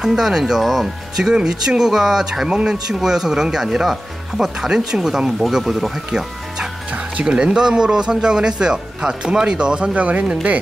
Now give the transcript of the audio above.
한다는 점. 지금 이 친구가 잘 먹는 친구여서 그런 게 아니라 한번 다른 친구도 한번 먹여보도록 할게요. 자, 지금 랜덤으로 선정을 했어요. 다 두 마리 더 선정을 했는데.